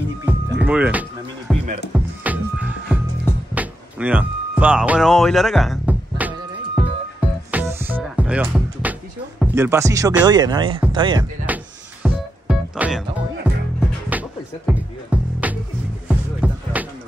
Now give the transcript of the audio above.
Mini pista. Muy bien. Una mini pimer. Mirá. Va, bueno, vamos a bailar acá, ¿eh? Ahí va. Y el pasillo quedó bien, ¿eh? Está bien. Está bien. Estamos bien. ¿Vos pensaste que están trabajando?